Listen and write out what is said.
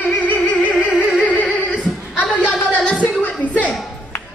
I know y'all know that. Let's sing it with me. Sing.